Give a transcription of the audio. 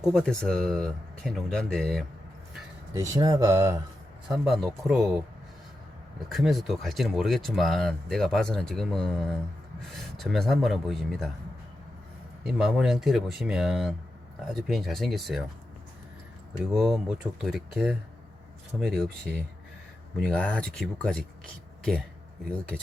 꽃밭에서 캔 종자인데, 내 신화가 3반 노크로 크면서 또 갈지는 모르겠지만 내가 봐서는 지금은 전면 3번은 보여집니다. 이 마무리 형태를 보시면 아주 변이 잘생겼어요. 그리고 모촉도 이렇게 소멸이 없이 무늬가 아주 기부까지 깊게 이렇게.